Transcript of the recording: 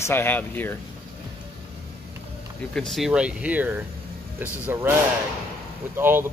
I have here. You can see right here, this is a rag with all the